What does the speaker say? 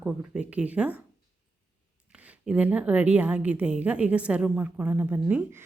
ಮಾಡ್ಕೊಬಿಡ್ಬೇಕೀಗ. ಇದೆಲ್ಲ ರೆಡಿ ಆಗಿದೆ. ಈಗ ಸರ್ವ್ ಮಾಡ್ಕೊಳ್ಳೋಣ ಬನ್ನಿ.